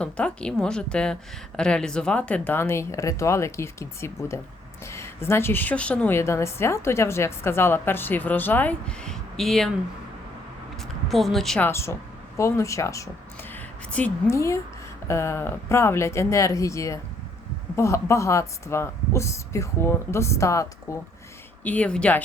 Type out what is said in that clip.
Так, і можете реалізувати даний ритуал, який в кінці буде. Значить, що шанує дане свято, я вже, як сказала, перший врожай і повну чашу. Повну чашу. В ці дні правлять енергії багатства, успіху, достатку і вдячності.